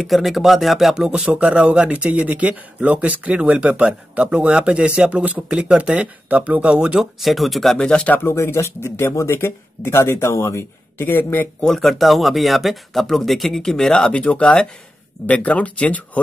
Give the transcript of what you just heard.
करने के बाद यहाँ पे आप लोगों को शो कर रहा होगा नीचे, ये देखिए lock screen wallpaper. तो आप लोग यहाँ पे जैसे आप लोग इसको क्लिक करते हैं तो आप लोगों का वो जो सेट हो चुका है। मैं जस्ट आप लोगों को एक जस्ट डेमो देके दिखा देता हूँ अभी, ठीक है। एक मैं कॉल करता हूँ अभी यहाँ पे, तो आप लोग देखेंगे कि मेरा अभी जो का है बैकग्राउंड चेंज हो।